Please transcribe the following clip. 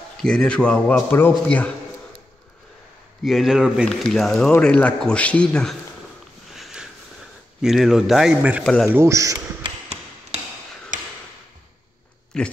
Tiene su agua propia, tiene los ventiladores, la cocina, tiene los dimers para la luz.